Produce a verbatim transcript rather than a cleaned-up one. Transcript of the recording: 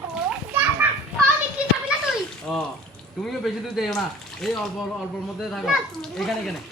ও, তুমিও বেশি দূর যাইও না, এই অল্প অল্প অল্পের মধ্যে থাকো। এখানে এখানে।